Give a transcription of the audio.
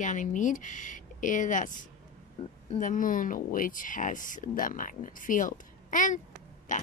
Ganymede. That's the moon which has the magnet field. And